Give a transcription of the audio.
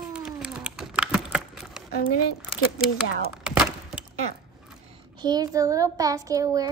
I'm gonna get these out. Here's the little basket where